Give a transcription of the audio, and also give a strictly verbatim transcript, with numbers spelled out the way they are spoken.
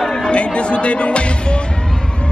Ain't this what they've been waiting for?